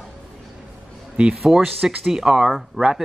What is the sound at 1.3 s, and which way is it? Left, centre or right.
Speech, centre.